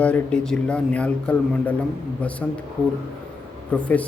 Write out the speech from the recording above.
రంగారెడ్డి జిల్లా న్యాల్కల్ మండలం Basant poor professor.